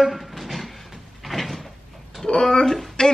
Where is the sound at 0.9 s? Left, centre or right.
Centre.